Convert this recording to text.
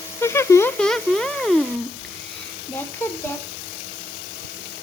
দেখো দেখ।